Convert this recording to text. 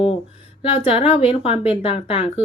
เราจะละเว้นความเป็นต่างๆ คือ